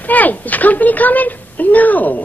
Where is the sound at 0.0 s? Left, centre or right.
Left.